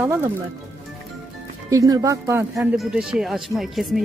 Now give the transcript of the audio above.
Alalım mı? İlknur bak bant hem de burada şey açma kesme.